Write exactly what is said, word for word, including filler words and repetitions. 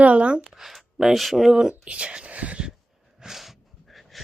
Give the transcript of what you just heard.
Alan. Ben şimdi bunu içeride.